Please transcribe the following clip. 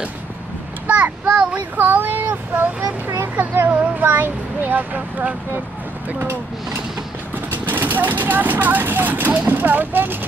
But we call it a Frozen tree because it reminds me of the Frozen movie. So we are calling it a Frozen.